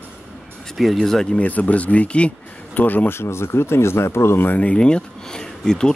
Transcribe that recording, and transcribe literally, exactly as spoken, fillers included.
Спереди, сзади имеются брызговики. Тоже машина закрыта, не знаю, продана она или нет. И тут.